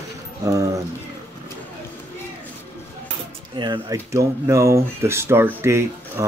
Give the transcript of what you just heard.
And I don't know the start date.